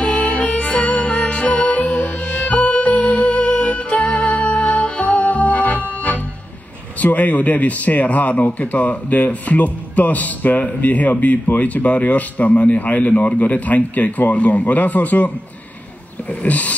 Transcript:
Vi saman slår ring om bygda vår. Så er jo det vi ser her noe av det flotteste vi har å by på, ikke bare i Ørsta, men i hele Norge, og det tenker jeg hver gang. Og derfor så.